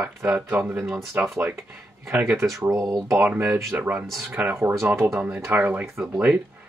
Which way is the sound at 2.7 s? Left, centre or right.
Right.